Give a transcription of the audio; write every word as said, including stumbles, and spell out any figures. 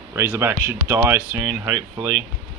Razorback should die soon, hopefully.